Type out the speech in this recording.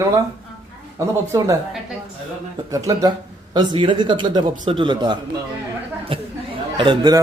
അന്ന് പപ്സ് ഉണ്ടേ? കട്ട്ലറ്റാ? അത് ശ്രീനക്ക് കട്ട്ലറ്റാ, പപ്സ് പറ്റൂലട്ടാ. അവിടെ എന്തിനാ?